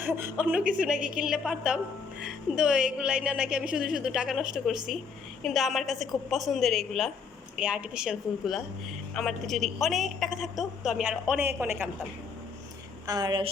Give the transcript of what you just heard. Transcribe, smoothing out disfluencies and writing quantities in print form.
অন্য কিছু নাকি কিনলে পারতাম। তো এগুলাই না নাকি আমি শুধু শুধু টাকা নষ্ট করছি, কিন্তু আমার কাছে খুব পছন্দের এগুলা, এই আর্টিফিশিয়াল ফুলগুলা। আমার যদি অনেক টাকা থাকতো তো আমি আরও অনেক অনেক আনতাম। আর।